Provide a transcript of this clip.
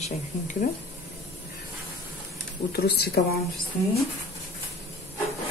شايفين كده، وترصي طبعا في صينية.